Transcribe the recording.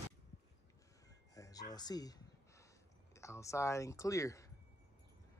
As y'all see, outside and clear.